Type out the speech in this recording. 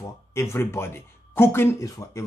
For everybody. Cooking is for everybody.